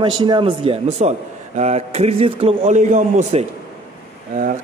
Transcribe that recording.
Mashinamizga misol kredit qilib oladigan bo'lsak.